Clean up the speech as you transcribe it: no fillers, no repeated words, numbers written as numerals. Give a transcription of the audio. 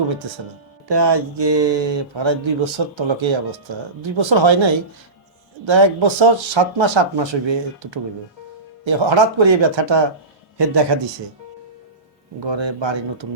হইতেছে না। এটা আজকে প্রায় 2 বছর তলকে এই অবস্থা। 2 বছর হয় নাই, 1 বছর 7 মাস 8 মাস হইবে এতটুকু হইব। এই হঠাৎ করে এই ব্যথাটা ফের দেখা দিছে। ঘরে বাড়ি নতুন।